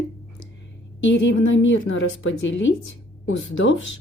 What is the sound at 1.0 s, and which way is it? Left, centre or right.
A woman's voice, left.